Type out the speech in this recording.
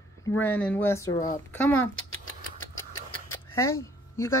Ren and Westerop. Come on. Hey, you guys.